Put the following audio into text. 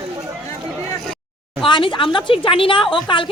আমরা ঠিক জানি না, ও কালকে।